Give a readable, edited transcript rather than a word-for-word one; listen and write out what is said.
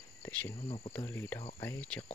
Tiam sis hnub no kuv tuaj li dhau qaib tsis.